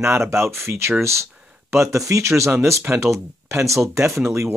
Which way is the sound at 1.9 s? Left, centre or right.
Right.